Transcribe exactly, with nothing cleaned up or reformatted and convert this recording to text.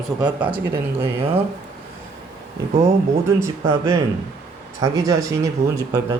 요소가 빠지게 되는 거예요. 그리고 모든 집합은 자기 자신이 부분 집합이다.